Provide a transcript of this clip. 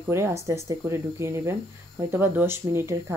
করে আস্তে আস্তে করে ঢুকিয়ে নেবেন, হয়তোবা 10 মিনিটের।